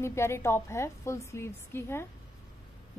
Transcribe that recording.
इतनी प्यारी टॉप है, फुल स्लीव्स की है।